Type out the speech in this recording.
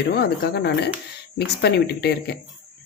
அதுக்காக நான் மிக்ஸ் பண்ணி விட்டுக்கிட்டே இருக்கேன்.